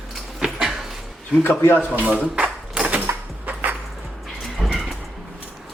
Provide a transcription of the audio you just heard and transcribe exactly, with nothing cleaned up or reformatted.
Şimdi kapıyı açmam lazım.